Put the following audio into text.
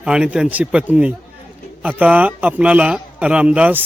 आणि त्यांची पत्नी. आता आपणाला रामदास.